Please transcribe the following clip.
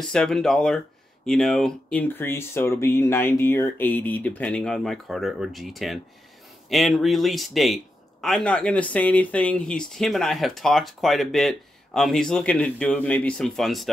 $7, you know, increase, so it'll be 90 or 80 depending on Micarta or G10. And release date. I'm not going to say anything. Him and I have talked quite a bit. He's looking to do maybe some fun stuff.